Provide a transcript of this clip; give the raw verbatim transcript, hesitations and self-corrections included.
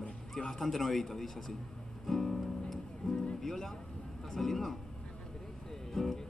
Que es bastante nuevito, dice así. Viola, ¿está saliendo?